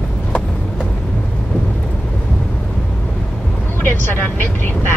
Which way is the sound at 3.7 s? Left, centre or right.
Left.